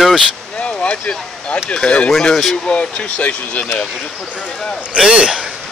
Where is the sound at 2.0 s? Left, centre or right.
Centre; by 3.7 s left.